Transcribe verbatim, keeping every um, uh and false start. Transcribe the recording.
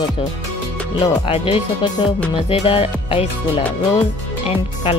છો. લો, આ જોઈ શકો છો મજેદાર આઈસ ગોલા, રોઝ એન્ડ કાલા.